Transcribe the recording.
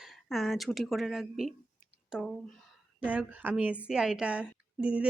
ছুটি করে রাখবি। তো যাই হোক, আমি এসেছি। আর এটা দিদিদের।